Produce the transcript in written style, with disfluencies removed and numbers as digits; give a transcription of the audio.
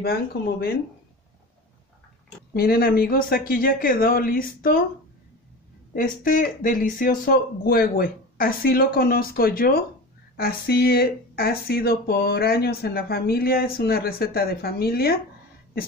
Van, como ven. Miren amigos, aquí ya quedó listo este delicioso huehue. Así lo conozco yo, así ha sido por años en la familia, es una receta de familia.